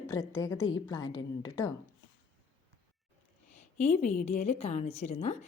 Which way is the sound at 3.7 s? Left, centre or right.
Left.